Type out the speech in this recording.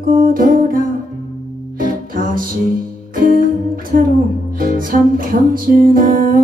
돌아 다시 그대로 삼켜지네요.